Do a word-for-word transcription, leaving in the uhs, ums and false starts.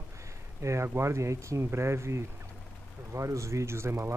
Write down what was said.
É, aguardem aí que em breve vários vídeos da Himalaia.